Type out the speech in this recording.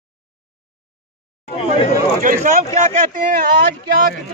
चौधरी साहब, क्या कहते हैं आज क्या?